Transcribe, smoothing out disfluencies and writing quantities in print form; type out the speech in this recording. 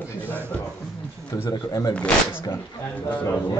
To vyzerá ako MRG SK.